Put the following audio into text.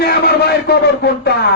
আমার ভাইয়ের কবর কোনটা?